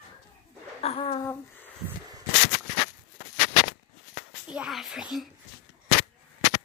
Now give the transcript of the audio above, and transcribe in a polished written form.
Yeah, I forget.